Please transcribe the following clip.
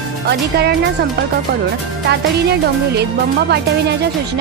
अधिकाऱ्यांना संपर्क करून तातडीने डोंबिवलीत बंब पाठविण्याच्या सूचना.